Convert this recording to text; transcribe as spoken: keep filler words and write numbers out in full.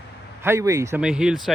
Highway sa may hillside.